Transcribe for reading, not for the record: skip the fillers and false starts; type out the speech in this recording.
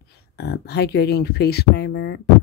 Hydrating Face Primer.